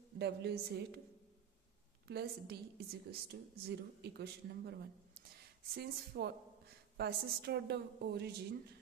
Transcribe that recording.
WZ plus D is equals to 0, equation number 1. Since for passes through the origin.